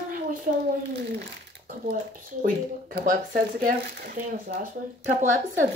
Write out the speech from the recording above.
Remember how we filmed one a couple episodes ago? A couple episodes ago? I think it was the last one. A couple episodes.